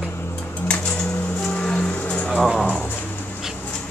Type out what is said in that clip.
Oh.